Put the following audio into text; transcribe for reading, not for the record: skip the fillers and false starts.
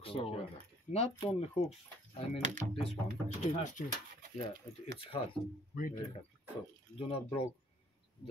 Not only hooks, I mean this one. Still. Yeah, it's hard. Very hard. So do not broke.